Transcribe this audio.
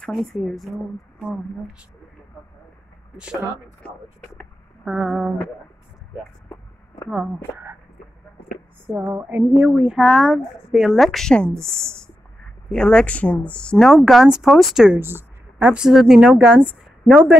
23 years old. Oh my gosh. Oh. So, and here we have the elections. The elections. No guns posters. Absolutely no guns. No.